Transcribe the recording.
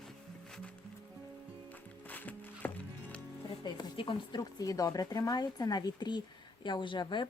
Притисну. Ці конструкції добре тримаються, на вітрі я вже.